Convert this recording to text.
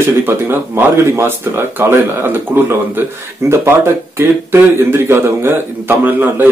Especially பாத்தீங்கன்னா மார்கழி மாசத்துல காலையில அந்த குளிர்ல வந்து இந்த பாட்டை கேட்டு எந்திரிக்காதவங்க தமிழ்நாட்டுல.